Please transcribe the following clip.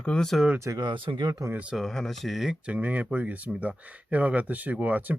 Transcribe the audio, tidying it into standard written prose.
그것을 제가 성경을 통해서 하나씩 증명해 보이겠습니다. 해와 같으시고 아침.